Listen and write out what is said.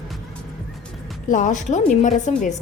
లాస్ట్లో నిమ్మరసం వేసుకో.